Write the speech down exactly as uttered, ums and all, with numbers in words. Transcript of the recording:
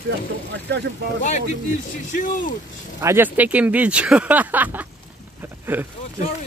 Why did you shoot? I just taking video. Oh, sorry.